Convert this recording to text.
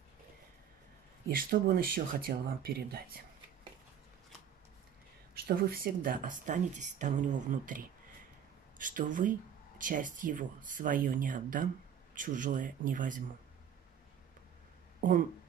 И что бы он еще хотел вам передать? Что вы всегда останетесь там у него внутри. Что вы часть его, свое не отдам, чужое не возьму. Он